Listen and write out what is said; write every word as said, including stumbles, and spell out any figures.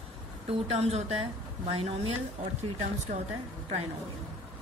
To terms होता है binomial और थ्री टर्म्स क्या होता है? ट्राइनोमियल।